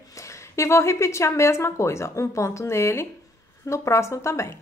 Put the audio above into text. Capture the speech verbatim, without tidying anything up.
E vou repetir a mesma coisa, um ponto nele, no próximo também.